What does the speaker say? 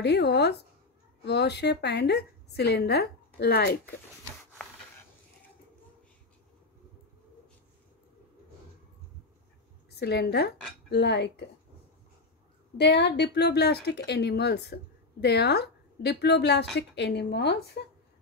Body was vase shape and cylinder like. Cylinder like. They are diploblastic animals. They are diploblastic animals.